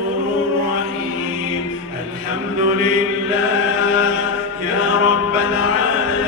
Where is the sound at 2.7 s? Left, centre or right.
Left.